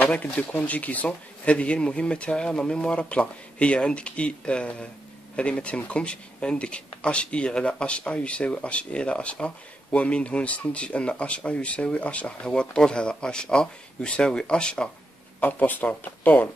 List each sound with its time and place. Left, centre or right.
0.1 s speech: centre
15.4 s speech: left